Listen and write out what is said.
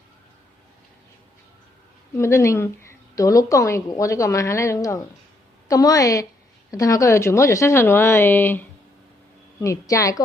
Muaj tej neeg tuav lub kooj kuv ua rau koj mas has laib zoo nkauj. Koj muab, tag no koj yuav tsum muab cov sab sab nuav nim cais koj.